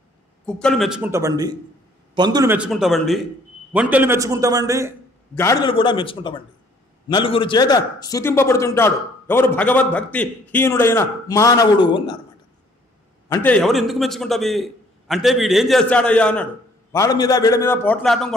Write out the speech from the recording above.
కుక్కలు మెచ్చుకుంటావండి, పందులు మెచ్చుకుంటావండి, ఒంటెలు మెచ్చుకుంటామండి, గాడిదలు కూడా మెచ్చుకుంటామండి. నలుగురు చేత స్తుతింపబడుతుంటాడు. ఎవరు? భగవద్భక్తి హీనుడైన మానవుడు అన్నారన్నమాట. అంటే ఎవరు ఎందుకు మెచ్చుకుంటావి అంటే వీడు ఏం చేస్తాడయ్యా అన్నాడు. వాళ్ళ మీద వీళ్ళ మీద పోట్లాడటం.